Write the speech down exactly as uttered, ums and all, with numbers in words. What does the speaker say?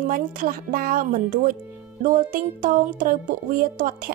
មិញខ្លះដើរមិនរួច ដួលទីងទោងត្រូវពួកវាទាត់ធាក់។